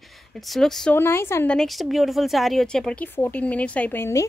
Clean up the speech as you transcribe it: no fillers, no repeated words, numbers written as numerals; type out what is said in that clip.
It's looks so nice. And the next beautiful saree వచ్చేప్పటికి 14 minutes అయిపోయింది.